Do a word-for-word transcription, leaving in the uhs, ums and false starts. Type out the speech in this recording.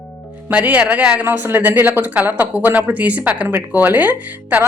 మరీ ఎర్రగా ఆగనవసరం లేదండి. ఇలా కొంచెం కలర్ తక్కువ ఉన్నప్పుడు తీసి పక్కన పెట్టుకోవాలి. తర్వాత.